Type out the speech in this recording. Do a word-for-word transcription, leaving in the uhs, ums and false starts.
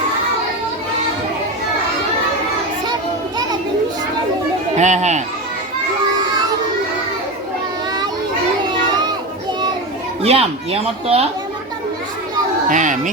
হ্যাঁ হ্যাঁ। Yam, yam অর্থ হ্যাঁ।